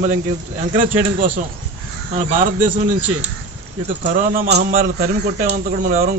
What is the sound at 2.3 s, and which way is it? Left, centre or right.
Speech, right.